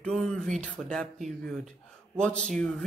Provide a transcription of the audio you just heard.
Don't read for that period. What you